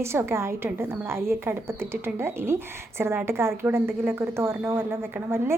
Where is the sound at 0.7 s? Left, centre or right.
Right.